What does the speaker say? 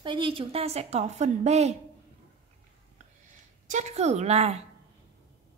Vậy thì chúng ta sẽ có phần B. Chất khử là.